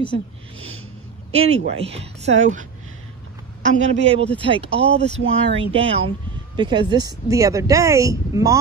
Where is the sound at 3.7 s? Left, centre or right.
Right.